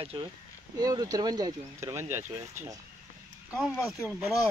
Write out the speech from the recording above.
اے اݙوں 53 چوں ہے۔ 53 چوں ہے، اچھا۔ کم واسطے ہݨ بلا۔